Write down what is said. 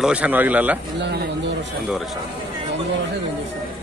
2 ವರ್ಷನೂ ಆಗಿಲ್ಲ ಅಲ್ಲ? ಇಲ್ಲ ಅಣ್ಣ, 1.5 ವರ್ಷ. 1.5 ವರ್ಷ. 1.5 ವರ್ಷ, ಇದು 1 ವರ್ಷ.